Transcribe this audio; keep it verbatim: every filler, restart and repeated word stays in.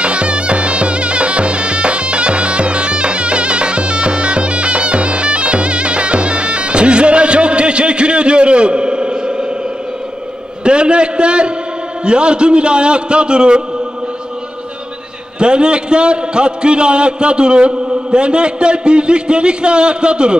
Sizlere çok teşekkür ediyorum. Dernekler yardım ile ayakta durur. Dernekler katkıyla ayakta durur. Dernekler birliktelikle ayakta durur.